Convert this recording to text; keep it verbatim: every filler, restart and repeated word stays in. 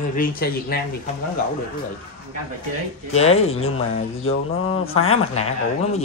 Riêng xe Việt Nam thì không gắn gỗ được quý vị. Phải chế chế thì nhưng mà vô nó phá mặt nạ cũ nó mới.